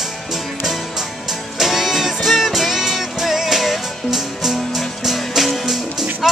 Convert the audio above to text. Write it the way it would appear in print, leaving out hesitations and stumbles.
Please believe me.